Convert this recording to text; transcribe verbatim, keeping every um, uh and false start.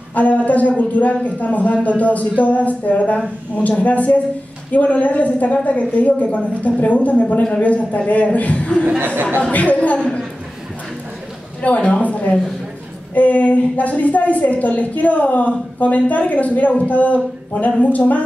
A la batalla cultural que estamos dando todos y todas, de verdad, muchas gracias. Y bueno, leerles esta carta que te digo que con estas preguntas me pone nerviosa hasta leer. Pero bueno, vamos a leer. Eh, la solicitada dice esto: les quiero comentar que nos hubiera gustado poner mucho más.